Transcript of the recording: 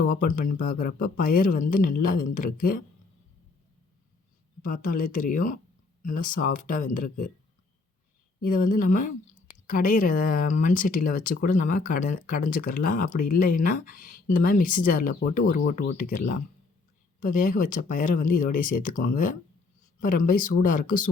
Open பண்ணி பார்க்குறப்ப பயறு வந்து நல்லா வெந்திருக்கு. பார்த்தாலே தெரியும், நல்லா சாஃப்டாக வெந்திருக்கு. இதை வந்து நம்ம கடையிற மண் சட்டியில் வச்சு கூட நம்ம கடைஞ்சிக்கிறலாம். அப்படி இல்லைன்னா இந்த மாதிரி மிக்ஸி ஜாரில் போட்டு ஒரு ஓட்டு ஓட்டிக்கிறலாம். இப்போ வேக வச்ச பயரை வந்து இதோடய சேர்த்துக்கோங்க. இப்போ ரொம்ப சூடாக இருக்குது.